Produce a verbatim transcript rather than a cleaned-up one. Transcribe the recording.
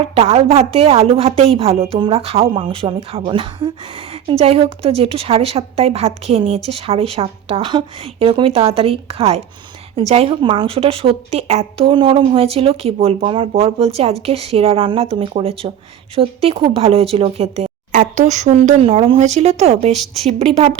ডাল ভাতে আলু ভাতেই ভালো, তোমরা খাও মাংস, আমি খাবো না। যাই হোক, তো জেঠু সাড়ে সাতটায় ভাত খেয়ে নিয়েছে, সাড়ে সাতটা, এরকমই তাড়াতাড়ি খায়। যাই হোক, মাংসটা সত্যি এত নরম হয়েছিল কি বলবো। আমার বর বলছে আজকে সেরা রান্না তুমি করেছো, সত্যি খুব ভালো হয়েছিল খেতে, এত সুন্দর নরম হয়েছিল তো বেশ ছিবড়ি ভাব।